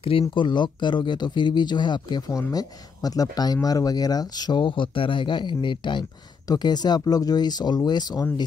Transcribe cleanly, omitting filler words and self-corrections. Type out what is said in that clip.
Screen को lock करोगे तो फिर भी जो है आपके फ़ोन में मतलब टाइमर वगैरह शो होता रहेगा एनी टाइम। तो कैसे आप लोग जो है इस ऑलवेज ऑन।